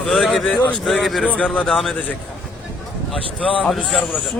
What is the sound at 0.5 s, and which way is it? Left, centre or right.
Speech, left.